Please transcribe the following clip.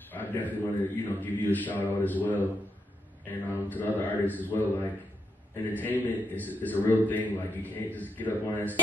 I definitely want to, you know, give you a shout out as well, and to the other artists as well. Like, entertainment is a real thing. Like, you can't just get up on that.